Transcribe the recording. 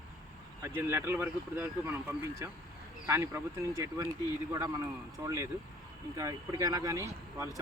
18 లెటర్ల వరకు ఇప్పటి వరకు మనం పంపించాం. కానీ ప్రభుత్వం నుంచి ఎటువంటి ఇది కూడా మనం చూడలేదు. ఇంకా ఇప్పటికైనా కానీ వాళ్ళు.